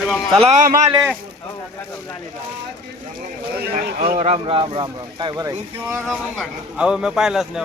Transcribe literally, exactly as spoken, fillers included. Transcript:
चला माले. हो, राम राम राम राम. काय बरं आहे? अहो, मी पाहिलाच नाही.